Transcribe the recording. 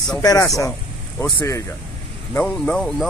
Superação. Pessoal. Ou seja, não.